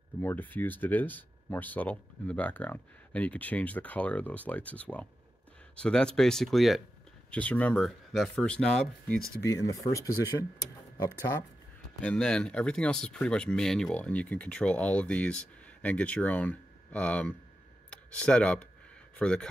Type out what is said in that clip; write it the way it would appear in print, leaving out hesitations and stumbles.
The more diffused it is, more subtle in the background. And you could change the color of those lights as well. So that's basically it. Just remember that first knob needs to be in the first position up top, and then everything else is pretty much manual, and you can control all of these and get your own setup for the